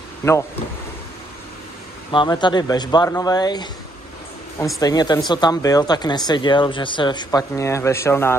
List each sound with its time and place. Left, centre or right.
2.0 s speech: centre